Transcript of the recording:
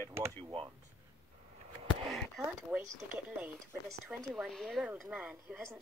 What you want. Can't wait to get laid with this 21-year-old man who hasn't.